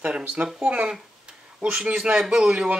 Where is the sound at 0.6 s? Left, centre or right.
Centre.